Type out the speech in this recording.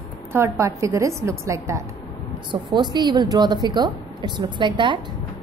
Third part figure is looks like that. So firstly you will draw the figure. It looks like that.